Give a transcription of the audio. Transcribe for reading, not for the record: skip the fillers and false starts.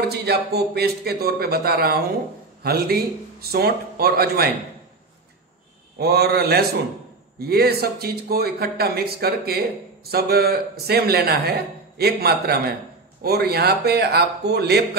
चीज आपको पेस्ट के तौर पे बता रहा हूं, हल्दी, सौंठ और अजवाइन और लहसुन, ये सब चीज को इकट्ठा मिक्स करके सब सेम लेना है एक मात्रा में, और यहाँ पे आपको लेप।